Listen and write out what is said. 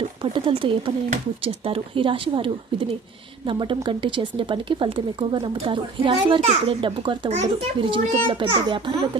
పట్టుదలతో ఏ పనినైనా పూర్తి చేస్తారు. ఈ రాశి వారు విధిని నమ్మటం కంటే చేసిన పనికి ఫలితం ఎక్కువగా నమ్ముతారు. ఈ రాశి వారికి ఎప్పుడైనా డబ్బు కొరత ఉండదు. వీరి జీవితంలో పెద్ద వ్యాపారవేత్తలు.